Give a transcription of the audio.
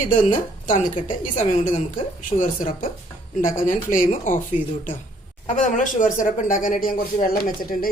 ഇതൊന്ന് തണുക്കട്ടെ. ഈ സമയം കൊണ്ട് നമുക്ക് ഷുഗർ സിറപ്പ് ഉണ്ടാക്കാം. ഞാൻ ഫ്ലെയിം ഓഫ് ചെയ്തു കേട്ടോ. അപ്പോൾ നമ്മൾ ഷുഗർ സിറപ്പ് ഉണ്ടാക്കാനായിട്ട് ഞാൻ കുറച്ച് വെള്ളം വെച്ചിട്ടുണ്ട്.